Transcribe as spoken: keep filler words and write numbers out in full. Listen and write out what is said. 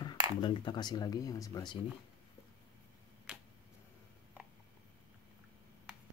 Kemudian kita kasih lagi yang sebelah sini.